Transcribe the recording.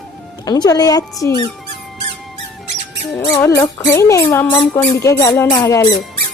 আমি চলে যাচ্ছি। ওর লক্ষ্যই নেই মাম্মাম কোন দিকে গেল না গেল।